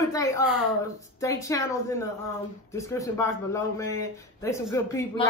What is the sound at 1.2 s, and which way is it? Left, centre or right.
A man's voice, centre.